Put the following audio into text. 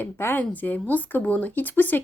Bence muz kabuğunu hiç bu şekilde